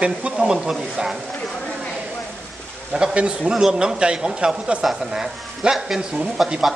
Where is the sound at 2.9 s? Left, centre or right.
Centre.